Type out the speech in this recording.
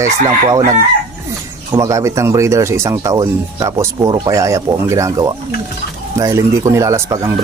Beses lang po ako gumagamit ng breeder sa isang taon. Tapos puro payaya po ang ginagawa. Dahil hindi ko nilalaspag ang